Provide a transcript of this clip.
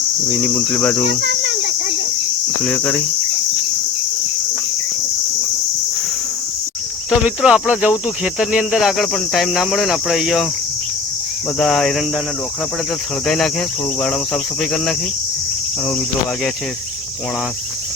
વિની બુંતલી બાજુ ક્લિયર કરી. તો મિત્રો, આપણે જવું તું ખેતરની અંદર આગળ, પણ ટાઈમ ના મળે ને. આપણે અહીંયા બધા એરંડાના ડોખરા પડે તો સળગાઈ નાખે, થોડું વાડામાં સાફ સફાઈ કરી નાખી. અને મિત્રો, વાગ્યા છે 0:45.